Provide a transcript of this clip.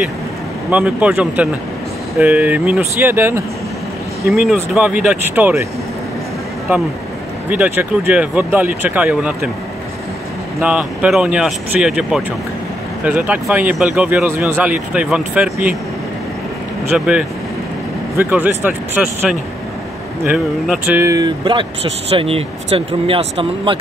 Mamy poziom ten -1 i -2 widać tory. Tam widać, jak ludzie w oddali czekają na tym, na peronie, aż przyjedzie pociąg. Także tak fajnie Belgowie rozwiązali tutaj w Antwerpii, żeby wykorzystać przestrzeń, znaczy brak przestrzeni w centrum miasta.